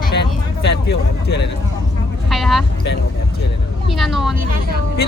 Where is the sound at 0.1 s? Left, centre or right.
Left.